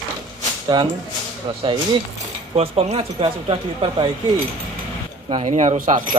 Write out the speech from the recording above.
Dan selesai. Ini bos pomnya juga sudah diperbaiki. Nah, ini yang rusak sudah.